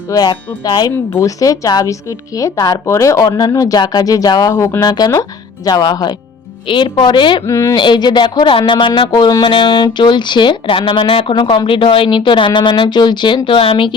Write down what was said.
তো একটু টাইম বসে চা বিস্কুট খেয়ে তারপরে অন্যান্য যা কাজে যাওয়া হোক না কেন যাওয়া হয়। এরপরে এই যে দেখো রান্নাবান্না মানে চলছে, রান্নাবান্না এখনও কমপ্লিট হয়নি, তো রান্নাবান্না চলছে। তো আমি।